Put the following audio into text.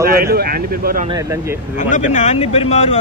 ആന്റണി പെരുമ്പാവൂരാണ് എല്ലാം. പിന്നെ ആന്റണി പെരുമ്പാവൂർ.